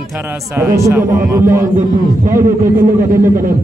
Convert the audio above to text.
Tarasa Shagon Mokwa.